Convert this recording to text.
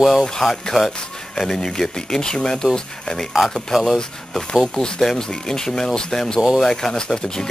12 hot cuts, and then you get the instrumentals and the acapellas, the vocal stems, the instrumental stems, all of that kind of stuff that you